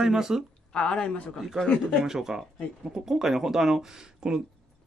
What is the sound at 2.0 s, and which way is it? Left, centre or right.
Speech, centre.